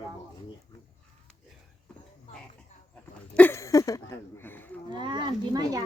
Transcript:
ที่มายา